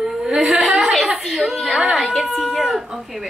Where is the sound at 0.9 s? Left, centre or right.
Centre.